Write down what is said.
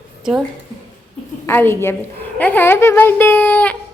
જો આવી ગયા બે. Happy birthday.